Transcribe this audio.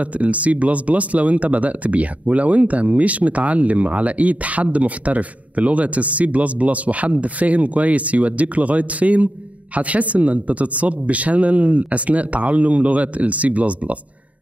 ال C++ لو انت بدأت بيها. ولو انت مش متعلم على ايد حد محترف في لغة ال C++ وحد فاهم كويس يوديك لغاية فين، هتحس انك بتتصاب بشلل أثناء تعلم لغة ال C++.